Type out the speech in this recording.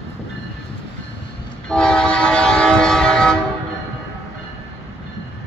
(no speech)